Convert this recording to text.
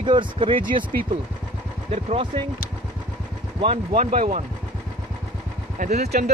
Courageous people. They're crossing one by one. And this is Chandar.